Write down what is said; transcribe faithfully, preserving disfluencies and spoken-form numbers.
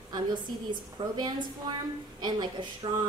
Um, you'll see these probands form and like a strong